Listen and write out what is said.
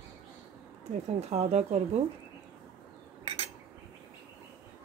তো এখন খাওয়া দাওয়া করবো।